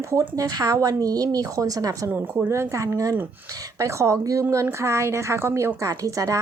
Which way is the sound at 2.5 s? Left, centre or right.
Right.